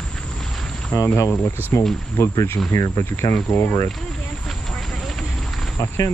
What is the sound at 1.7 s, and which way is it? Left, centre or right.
Speech, left.